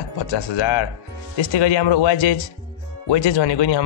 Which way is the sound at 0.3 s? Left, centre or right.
Left.